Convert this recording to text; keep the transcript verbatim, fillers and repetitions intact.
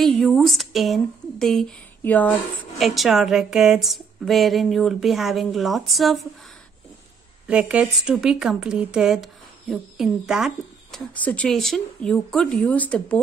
Used in the your H R records, wherein you will be having lots of records to be completed. You, in that situation, you could use the both.